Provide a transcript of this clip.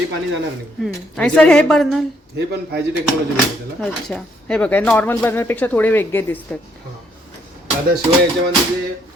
पाणी जाणार नाही. आणि सर, हे बर्नर? हे पण 5G technology बोलतात त्याला. अच्छा, हे बघा, नॉर्मल बर्नरपेक्षा थोडे वेगळे दिसतात. हा. आता शिवाय याच्यामध्ये जे